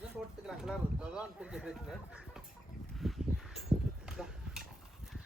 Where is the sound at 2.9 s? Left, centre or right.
Centre.